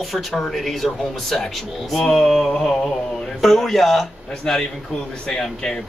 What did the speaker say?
Fraternities are homosexuals. Whoa. Booyah! That's not even cool to say on campus.